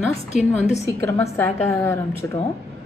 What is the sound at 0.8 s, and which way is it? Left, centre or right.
A woman's voice, centre.